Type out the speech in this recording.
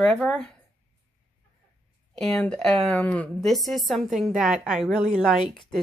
Forever. And this is something that I really like.